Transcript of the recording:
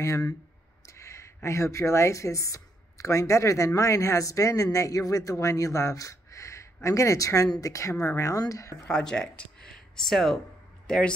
Him. I hope your life is going better than mine has been and that you're with the one you love. I'm going to turn the camera around. Project. So there's